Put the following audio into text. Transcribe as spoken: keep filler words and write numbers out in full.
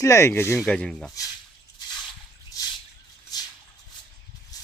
કે ઝીણકા ઝીણકા.